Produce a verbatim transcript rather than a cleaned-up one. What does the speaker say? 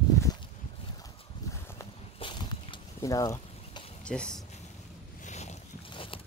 You know, just.